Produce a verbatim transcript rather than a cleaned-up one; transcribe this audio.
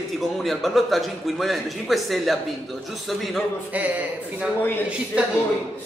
Comuni al ballottaggio in cui il Movimento cinque Stelle ha vinto, giusto Pino? Eh, fino a i cittadini.